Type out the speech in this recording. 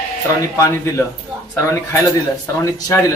सर्वांनी पाणी दिलं, सर्वांनी खायला दिलं, सर्वांनी चहा दिलं.